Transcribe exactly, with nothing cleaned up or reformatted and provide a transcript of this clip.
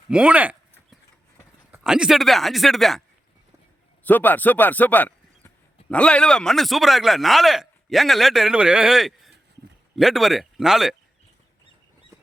மூணு, அஞ்சு செட்டு தான், அஞ்சு செட்டு தான். Super super super. நல்லா இழுவ, மண்ணு சூப்பராக இருக்குல்ல. நாலு. ஏங்க லேட்டு? ரெண்டு பேர். ஏய், லேட்டு பாரு. நாலு.